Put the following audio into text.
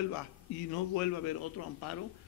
Y no vuelva a haber otro amparo.